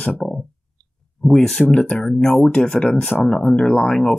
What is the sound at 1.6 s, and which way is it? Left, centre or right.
Speech, left.